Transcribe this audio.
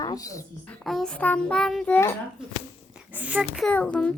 O yüzden ben de sıkıldım.